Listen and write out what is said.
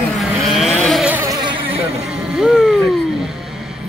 7, 6.